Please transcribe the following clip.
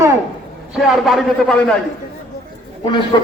সে আর বাড়ি যেতে পারে নাই। পুলিশ।